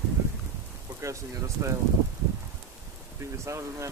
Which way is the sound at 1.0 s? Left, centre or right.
Right.